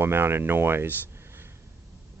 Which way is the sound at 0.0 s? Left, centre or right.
Right.